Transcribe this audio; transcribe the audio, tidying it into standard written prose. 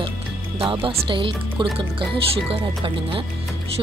தாபா ஸ்டைலுக்கு கொடுக்கறதுக்காக sugar add பண்ணுங்கள்.